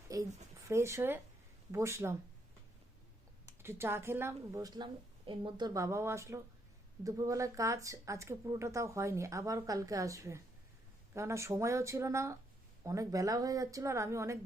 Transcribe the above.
এই ফ্রেশ হয়ে বসলাম, একটু চা খেলাম, বসলাম। এর মধ্যে ওর বাবাও আসলো। দুপুরবেলায় কাজ আজকে পুরোটা তাও হয়নি, আবার কালকে আসবে, কেননা সময়ও ছিল না, অনেক বেলা হয়ে যাচ্ছিলো আর আমি অনেক।